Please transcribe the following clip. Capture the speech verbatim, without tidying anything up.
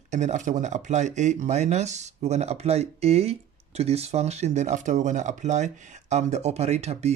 And then after we're gonna apply A minus, we're gonna apply A to this function. Then after we're gonna apply um, the operator B.